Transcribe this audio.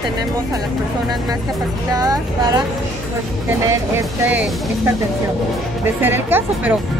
Tenemos a las personas más capacitadas para, pues, tener esta atención, de ser el caso, pero.